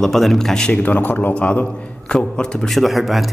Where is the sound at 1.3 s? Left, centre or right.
Left.